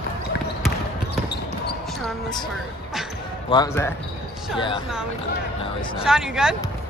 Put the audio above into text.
Sean was hurt. What was that? Sean's not looking good. No, he's not. Sean, you good?